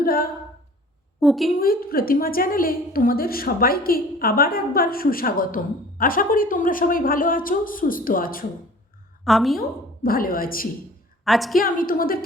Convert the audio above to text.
বন্ধুরা, cooking with প্রতিমা চ্যানেলে তোমাদের সবাইকে আবার একবার সুস্বাগতম। আশা করি তোমরা সবাই ভালো আছো, সুস্থ আছো। আমিও ভালো আছি। আজকে আমি তোমাদের